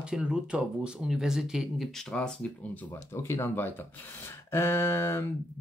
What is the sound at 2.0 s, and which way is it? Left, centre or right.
Speech, left.